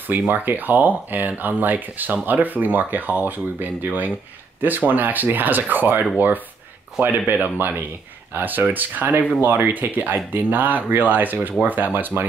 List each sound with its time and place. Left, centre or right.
0.3 s speech: right